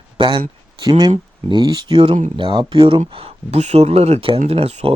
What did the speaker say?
Ben kimim, ne istiyorum, ne yapıyorum? Bu soruları kendine sor.